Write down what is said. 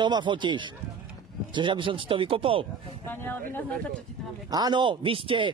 Ma fotíš? Chceš, aby som ti to vykopol? Pani, ale vy nás natáčate, to vám je. Áno, vy ste.